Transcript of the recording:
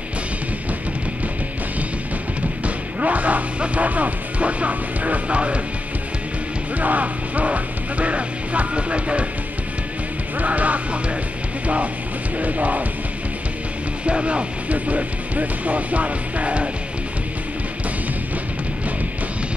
Rada, na kota, koča, enostavni. Rada, nove, namere, kakšne oblike. Rada, spomin, ki ga ne. Zemlja, ki svet, več končana.